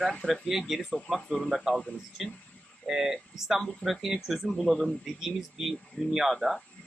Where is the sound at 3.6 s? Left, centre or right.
Centre.